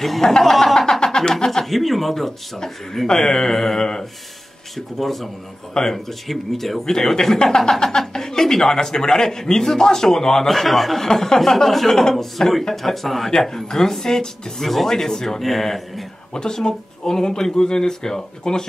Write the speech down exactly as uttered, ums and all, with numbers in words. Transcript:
蛇のいや、昔蛇のマグラってしたんですよね。はいはいはい。して小原さんもなんか、はい、昔蛇見たよ。見たよって。蛇の話でもあれ、水芭蕉の話は。水芭蕉はもうすごいたくさん。いや、群生地ってすごいですよね。私もあの本当に偶然ですけど、この